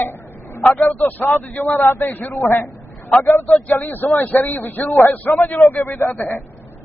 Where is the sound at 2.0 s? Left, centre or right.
Left.